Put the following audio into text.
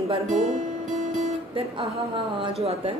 बार हो, then आहा हा हा जो आता है।